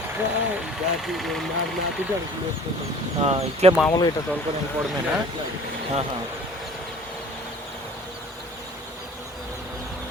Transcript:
ఇట్లే మామూలుగా ఇట్లా తోలుకొని వెళ్ళిపోవడమేనా? ఆహా.